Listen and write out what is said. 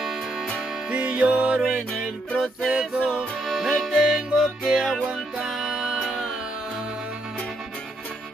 Si lloro en el proceso, me tengo que aguantar.